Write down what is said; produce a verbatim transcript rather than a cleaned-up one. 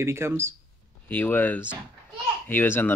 Baby comes. He was he was in the